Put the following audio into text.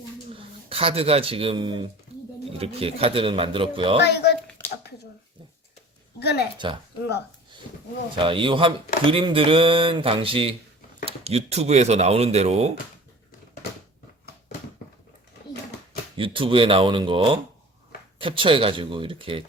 카드가 지금 이렇게 카드는 만들었고요. 아빠 이거 앞에 좀. 이거네. 자, 이거. 이거. 자, 이 그림들은 당시 유튜브에서 나오는 대로 유튜브에 나오는 거 캡처해가지고 이렇게.